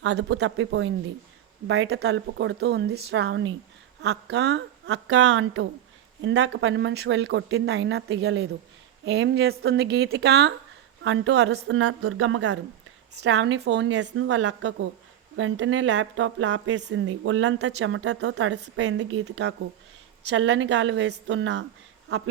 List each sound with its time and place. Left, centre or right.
0.0 s a woman's voice: right
18.6 s a woman's voice: right